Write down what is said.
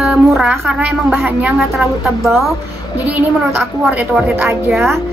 Murah karena emang bahannya nggak terlalu tebal. Jadi ini menurut aku worth it, worth it aja.